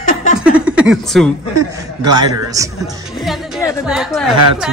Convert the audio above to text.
To gliders. You had to do the clap. I had to.